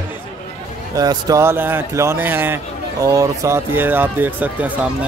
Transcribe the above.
Stall हैं, खिलौने हैं और साथ ये आप देख सकते हैं सामने।